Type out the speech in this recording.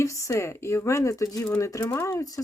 І все. І в мене тоді вони тримаються.